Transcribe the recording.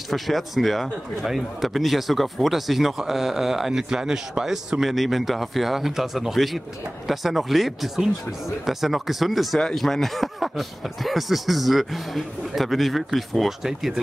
Verscherzen, ja. Nein. Da bin ich ja sogar froh, dass ich noch eine kleine Speis zu mir nehmen darf, ja. Und dass er noch lebt. Dass er noch lebt. Gesund ist. Dass er noch gesund ist, ja. Ich meine, das ist, da bin ich wirklich froh. Stellt dir